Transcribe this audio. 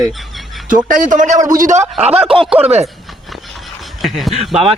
চোখটা যদি তোমাকে আবার বুঝি তো আবার কক করবে। বাবা।